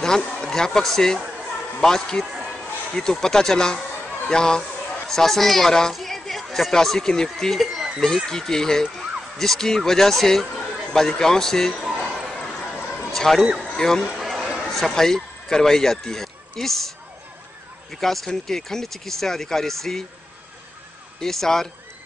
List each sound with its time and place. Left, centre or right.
0.0 s a man's voice: centre
5.9 s a sound: centre
6.5 s speech: centre
7.6 s a sound: centre
8.3 s speech: centre
11.8 s a sound: centre
12.9 s a sound: centre
13.6 s a man's voice: centre
14.2 s chatter: centre
14.8 s speech: centre
18.0 s speech: centre
21.2 s speech: centre